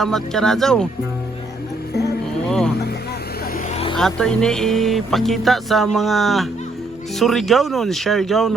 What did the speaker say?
Salamat karajaw. Oo. Ato ini ipakita sa mga Surigao nun, Siargao.